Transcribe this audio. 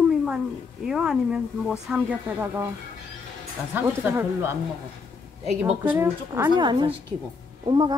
쭈꾸미만이요? 아니면 뭐 삼겹에다가 나 삼겹살 별로 안 먹어. 애기 먹고 아, 그래요? 싶으면 조금 삼겹살 아니요, 아니요. 시키고. 엄마가.